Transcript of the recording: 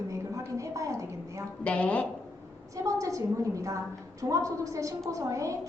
금액을 확인해 봐야 되겠네요. 네. 세 번째 질문입니다. 종합소득세 신고서에